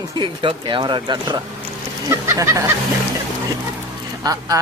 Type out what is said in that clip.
Camera காட்டுறா.